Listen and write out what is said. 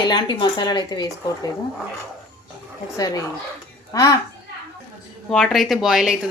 ఎలాంటి మసాలాలు అయితే వేసుకోవట్లేదు. ఒకసారి వాటర్ అయితే బాయిల్ అవుతుంది.